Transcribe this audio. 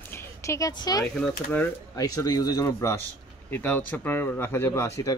ঠিক আছে। আর এখানে হচ্ছে আপনার আইশ্যাডো ইউজের জন্য ব্রাশ, এটা হচ্ছে আপনার রাখা যাবে 80 টাকা।